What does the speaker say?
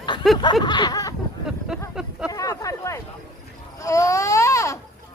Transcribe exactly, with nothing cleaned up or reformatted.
ห้าพันด้วย เออ